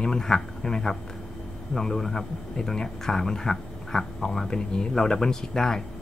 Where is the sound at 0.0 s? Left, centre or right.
Centre.